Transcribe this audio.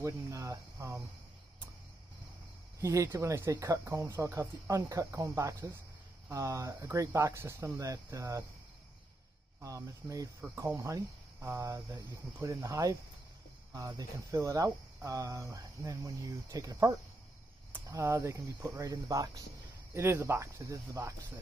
Wooden, he hates it when I say cut comb, so I'll call it the uncut comb boxes. A great box system that is made for comb honey that you can put in the hive. They can fill it out, and then when you take it apart, they can be put right in the box. It is a box. It is the box.